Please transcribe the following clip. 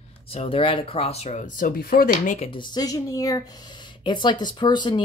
So they're at a crossroads. So before they make a decision here, it's like this person